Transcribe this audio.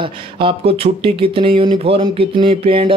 आपको छुट्टी कितनी, यूनिफॉर्म कितनी, पे एंड।